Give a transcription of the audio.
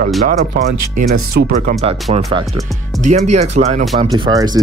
A lot of punch in a super compact form factor. The MDX line of amplifiers